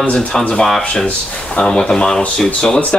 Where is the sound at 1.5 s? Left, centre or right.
Left.